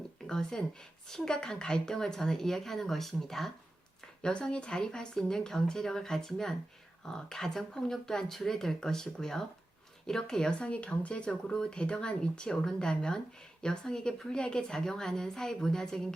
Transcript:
것은 심각한 갈등을 저는 이야기하는 것입니다. 여성이 자립할 수 있는 경제력을 가지면 가정폭력 또한 줄어들 것이고요. 이렇게 여성이 경제적으로 대등한 위치에 오른다면 여성에게 불리하게 작용하는 사회문화적인